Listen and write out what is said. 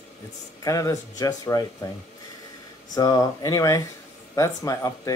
It's kind of this just right thing. So anyway, that's my update.